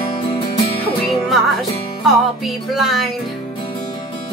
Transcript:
We must all be blind.